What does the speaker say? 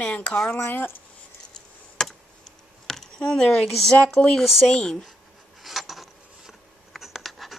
Man car lineup. And they're exactly the same.